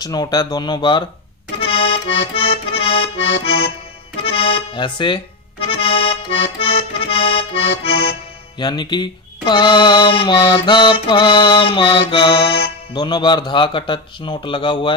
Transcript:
Note है दोनों बार ऐसे, यानी कि पा मा धा पा मा गा, दोनों बार धा का टच नोट लगा हुआ है।